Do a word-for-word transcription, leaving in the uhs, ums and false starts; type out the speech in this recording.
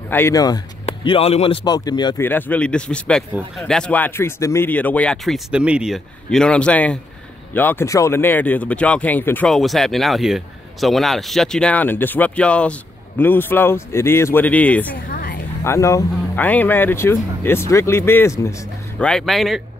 How you doing? You the only one that spoke to me up here. That's really disrespectful. That's why I treats the media the way I treats the media. You know what I'm saying? Y'all control the narrative, but y'all can't control what's happening out here. So when I shut you down and disrupt y'all's news flows, it is what it is. Say hi. I know. I ain't mad at you. It's strictly business. Right, Maynard?